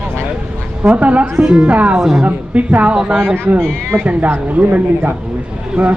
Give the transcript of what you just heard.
ขอต้อนรับปิ๊กซาวนะครับ ปิ๊กซาวออกมาในเครื่องมันจังดัง อันนี้มันมีดังเลย